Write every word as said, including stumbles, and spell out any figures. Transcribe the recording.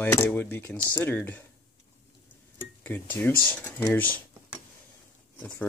Why they would be considered good tubes. Here's the first.